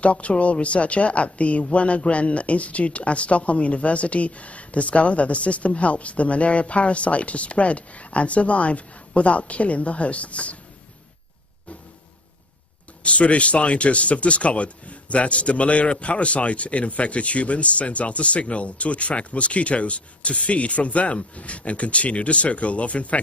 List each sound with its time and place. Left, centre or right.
0.0 s speech: left
13.0 s speech: left